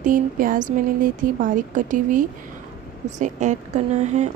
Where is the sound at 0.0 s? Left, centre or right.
Right.